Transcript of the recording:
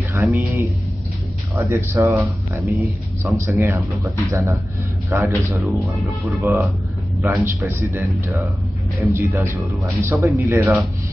हामी अध्यक्ष, हामी सँगसँगै हाम्रो कतिजना कार्डर्सहरू, हाम्रो पूर्व branch president MG दाजुहरू, हामी सबै मिलेर।